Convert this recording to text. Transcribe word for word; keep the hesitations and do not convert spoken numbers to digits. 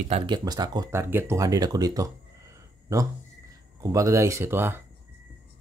Target, basta ako target two hundred ako dito, no? Kumbaga guys, ito ha.